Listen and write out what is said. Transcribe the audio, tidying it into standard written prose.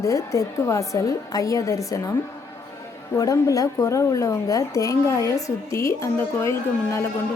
தெற்கு வாசல் ஐயா தரிசனம். உடம்புல குறை உள்ளவங்க தேங்காயை சுற்றி அந்த கோயிலுக்கு முன்னால் கொண்டு.